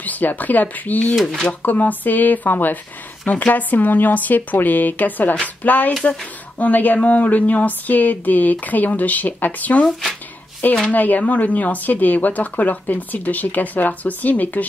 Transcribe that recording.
Plus il a pris la pluie, j'ai dû recommencer, enfin bref. Donc là c'est mon nuancier pour les Castle Art Supplies. On a également le nuancier des crayons de chez Action. Et on a également le nuancier des Watercolor Pencil de chez Castle Arts aussi, mais que je